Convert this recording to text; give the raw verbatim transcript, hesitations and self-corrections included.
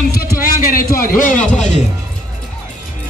Mtoto wa Yanga inaitwaje? Wewe unaitwaje?